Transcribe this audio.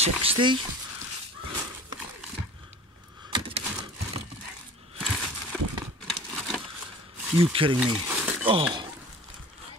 60? You kidding me? Oh.